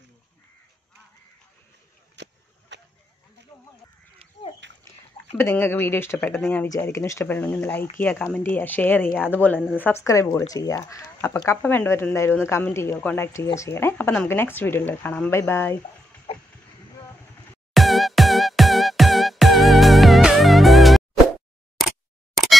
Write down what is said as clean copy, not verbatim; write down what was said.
അപ്പോൾ നിങ്ങൾക്ക് വീഡിയോ ഇഷ്ടപ്പെട്ടെന്ന് ഞാൻ വിചാരിക്കുന്നു. ഇഷ്ടപ്പെട്ടെങ്കിൽ ലൈക്ക് ചെയ്യുക, കമൻറ്റ് ചെയ്യുക, ഷെയർ ചെയ്യുക, അതുപോലെ തന്നെ സബ്സ്ക്രൈബ് കൂടെ ചെയ്യുക. അപ്പോൾ കപ്പ വേണ്ടവരെന്തായാലും ഒന്ന് കമൻറ്റ് ചെയ്യുകയോ കോൺടാക്ട് ചെയ്യുകയോ ചെയ്യണേ. അപ്പോൾ നമുക്ക് നെക്സ്റ്റ് വീഡിയോയിൽ കാണാം. Bye bye.